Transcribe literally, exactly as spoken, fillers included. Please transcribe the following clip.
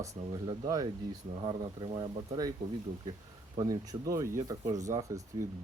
Класно виглядає, дійсно гарно тримає батарейку, відгуки по ним чудові. Є також захист від.